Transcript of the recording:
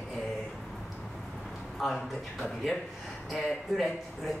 Ayyuka çıkabilir. Üret, üret.